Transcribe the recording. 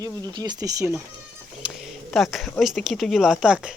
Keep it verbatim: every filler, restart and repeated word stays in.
І будуть їсти сіно. Так, ось такі то діла. Так.